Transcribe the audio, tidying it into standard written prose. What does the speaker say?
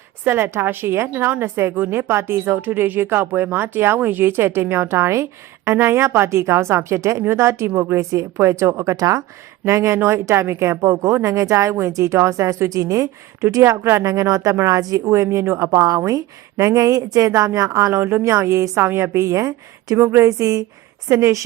ဆက်လက်ထားရှိရန်2020ခုနှစ်ပါတီစုံအထွေထွေရွေးကောက်ပွဲမှာတရားဝင်ရွေးချယ်တင်မြှောက်ထားတဲ့အနိုင်ရပါတီခေါင်းဆောင်ဖြစ်တဲ့အမျိုးသားဒီမိုကရေစီအဖွဲ့ချုပ်ဥက္ကဋ္ဌနိုင်ငံတော်အတိုင်ပင်ခံပုဂ္ဂိုလ်နိုင်ငံခြားရေးဝန်ကြီးဒေါ်အောင်ဆန်းစုကြည်နှင့်ဒုတိယဥက္ကဋ္ဌနိုင်ငံတော်သမ္မတကြီးဦးဝင်းမြင့်တို့အပါအဝင်နိုင်ငံရေးအကျဉ်းသားများအားလုံးလွတ်မြောက်ရေးဆောင်ရွက်ပေးရန်ဒီမိုကရေစီစနစ်။